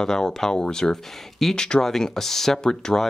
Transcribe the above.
hour power reserve, each driving a separate drive.